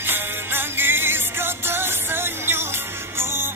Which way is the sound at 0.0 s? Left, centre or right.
Right.